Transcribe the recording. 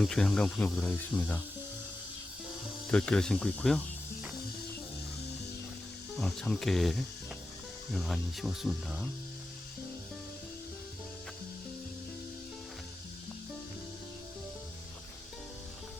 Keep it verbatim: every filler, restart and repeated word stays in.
영춘 한강 풍경 보도록 하겠습니다. 들깨를 심고 있고요. 어, 참깨를 많이 심었습니다.